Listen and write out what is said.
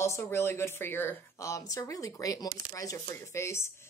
Also really good for your, it's a really great moisturizer for your face.